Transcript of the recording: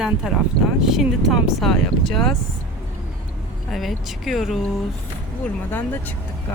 Taraftan. Şimdi tam sağ yapacağız. Evet, çıkıyoruz. Vurmadan da çıktık.